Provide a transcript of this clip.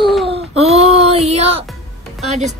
Oh, yup. I just